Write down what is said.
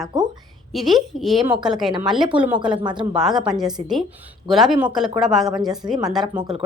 నాకు ఇది ఏ మొక్కలకైనా, మల్లెపూల మొక్కలకు మాత్రం బాగా పనిచేస్తుంది, గులాబీ మొక్కలకు కూడా బాగా పనిచేస్తుంది, మందారపు మొక్కలు.